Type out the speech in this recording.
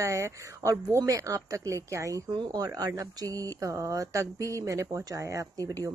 है और वो मैं आप तक लेके आई हूँ और अर्नब जी तक भी मैंने पहुँचाया है अपनी वीडियो।